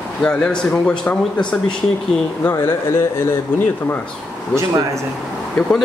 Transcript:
Galera, vocês vão gostar muito dessa bichinha aqui, hein? Não, ela é bonita, Márcio? Gostei. Demais, é. Eu quando